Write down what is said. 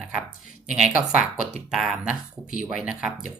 นะครับ ยังไงก็ฝากกดติดตามนะครูพีไว้นะครับเดี๋ยว